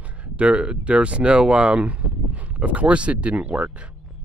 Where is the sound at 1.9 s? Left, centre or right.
Right.